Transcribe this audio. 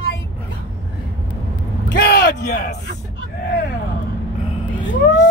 God, yes! Yeah!